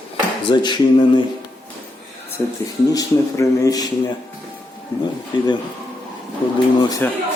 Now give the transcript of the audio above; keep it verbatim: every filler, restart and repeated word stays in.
Зачинений. Це технічне приміщення. Ну, підемо подивимося.